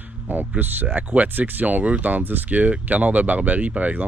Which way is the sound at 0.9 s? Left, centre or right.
Right.